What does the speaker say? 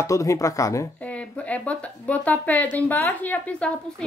Todo vem pra cá, né? É botar a pedra embaixo e a pissarra por cima.